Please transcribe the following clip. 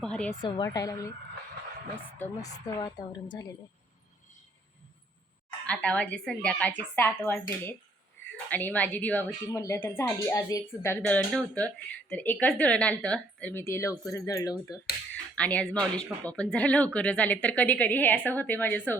भारी असं वाटायला लागले. मस्त मस्त वातावरण झालेलं आहे. आता वाजले संध्याकाळचे 7 वाजलेले आहेत आणि माझी दिवाबत्ती म्हणलं तर झाली. आज एक सुद्धा दळण नव्हतं, तर एकच दळण आलतं, तर मी ते लवकरच दळलं होतं. आणि आज माऊलीश पप्पा पण जरा लवकरच आले. तर कधी कधी हे असं होते माझ्यासोबत.